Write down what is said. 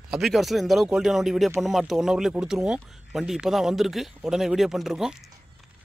அபி கார்ஸில் இந்த அளவுக்கு குவாலிட்டியான வண்டி வீடியோ பண்ணுமா, அடுத்த 1 ஹவர்லேயே கொடுத்துருவோம். வண்டி இப்போ தான் வந்திருக்கு, உடனே வீடியோ பண்ணிருக்கோம்.